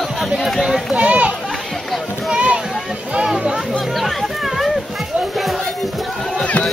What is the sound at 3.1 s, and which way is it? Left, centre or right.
Music, centre.